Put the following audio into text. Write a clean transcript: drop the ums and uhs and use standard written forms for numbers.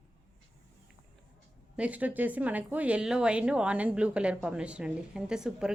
Next వచ్చేసి మనకు yellow and onion blue colour combination అండి. ఎంత సూపర్.